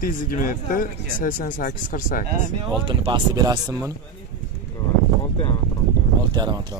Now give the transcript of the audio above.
727 88 48. Oltini pastni berasizmi buni? 6,5 atrofida. 6,5 atrof.